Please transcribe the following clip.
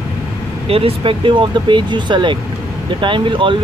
Irrespective of the page you select, the time will always